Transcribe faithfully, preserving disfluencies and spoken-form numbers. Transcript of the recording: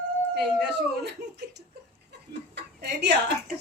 এইবার সুমনের মুখে রেডি।